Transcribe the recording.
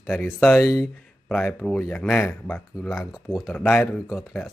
តែរាសីប្រែប្រួលយ៉ាងណា បាទ គឺឡើងខ្ពស់ត្រដែត ឬក៏ធ្លាក់។